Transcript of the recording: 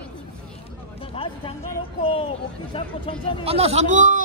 다시 잠가놓고 목비 잡고 천천히. 안나 3분.